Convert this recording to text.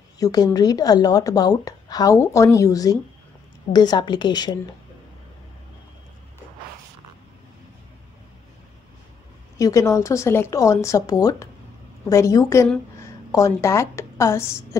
You can read a lot about how on using this application. You can also select on support, where you can contact us.